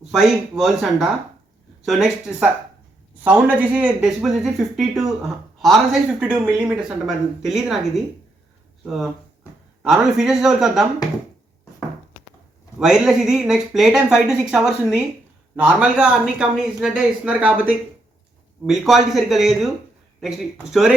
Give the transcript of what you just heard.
5 volts అంట. So next sound వచ్చేసి decibels వచ్చి 52, horn size 52 millimeters అంట. మరి తెలియదు నాకు ఇది. So normal features వరకు వద్దాం. వైర్లెస్ ఇది. Next play time 5 to 6 hours ఉంది. నార్మల్గా అన్ని కంపెనీస్ ఇచ్చినట్టే ఇస్తున్నారు, కాకపోతే బిల్డ్ క్వాలిటీ సరిగ్గా లేదు. Next storage.